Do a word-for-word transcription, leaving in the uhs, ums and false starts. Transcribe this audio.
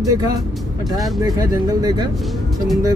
देखा, पठार देखा, जंगल देखा, समुंदर।